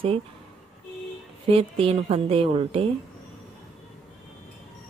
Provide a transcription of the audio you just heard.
से, फिर 3 फंदे उल्टे।